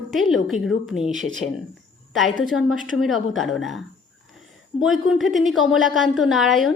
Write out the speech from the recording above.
লৌকিক রূপ নিয়ে এসেছেন, তাই তো জন্মাষ্টমীর অবতারণা। বৈকুণ্ঠে তিনি কমলাকান্ত নারায়ণ।